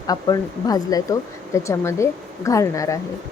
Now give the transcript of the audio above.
आपण भाजला आहे तो त्याच्यामध्ये घालणार आहे.